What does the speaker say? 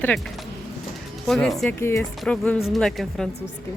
Piotrek, powiedz, jaki jest problem z mlekiem francuskim.